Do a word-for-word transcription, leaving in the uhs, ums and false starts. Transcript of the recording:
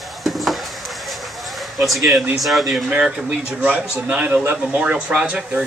Once again, these are the American Legion Riders, the nine eleven Memorial Project. They're